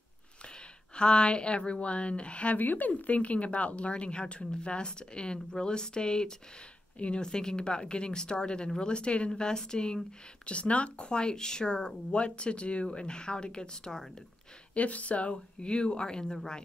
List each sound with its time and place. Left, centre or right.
0.9 s speech: left
2.5 s speech: left
3.0 s a woman's voice: left
9.3 s speech: left
10.4 s a woman's voice: left
11.0 s speech: left
14.7 s speech: left